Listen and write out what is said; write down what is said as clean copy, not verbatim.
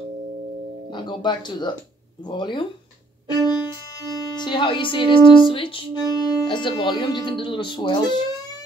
Now go back to the volume. See how easy it is to switch? That's the volume. You can do little swells.